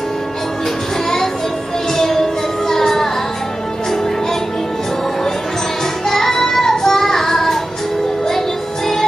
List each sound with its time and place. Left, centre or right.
2.0 s music: centre
6.0 s child singing: centre